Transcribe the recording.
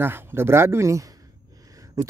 Nah, udah beradu ini.